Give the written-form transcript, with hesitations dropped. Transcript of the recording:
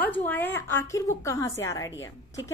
जो आया है आखिर वो कहाँ से आ रहा है डियर, ठीक है।